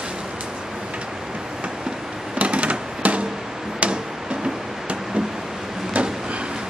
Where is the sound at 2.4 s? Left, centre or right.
Right.